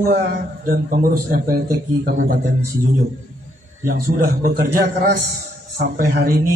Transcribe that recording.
Dan pengurus FPLTQ Kabupaten Sijunjung yang sudah bekerja keras sampai hari ini.